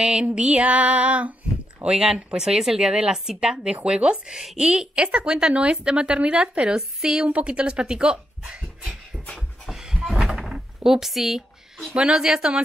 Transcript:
Buen día. Oigan, pues hoy es el día de la cita de juegos y esta cuenta no es de maternidad, pero sí un poquito les platico. Upsi. Buenos días, Tomás.